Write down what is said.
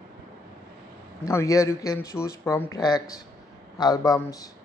Now here you can choose from tracks, albums.